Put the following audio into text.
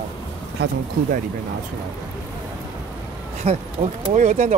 他从裤袋里面拿出来的。我有站在。